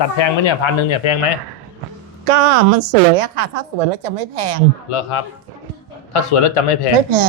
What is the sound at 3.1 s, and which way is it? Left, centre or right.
A woman's voice, right.